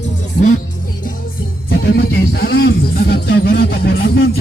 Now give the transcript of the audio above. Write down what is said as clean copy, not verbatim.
วัด ปฐมเจดีย์สารามนะครับเจ้าคณะตำบลหลักเมือง